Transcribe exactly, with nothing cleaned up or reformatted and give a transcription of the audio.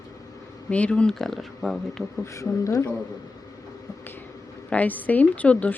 Maroon colour, wow, এটাও খুব সুন্দর। কালার পাবে। ওকে, প্রাইস সেম চোদ্দোশো।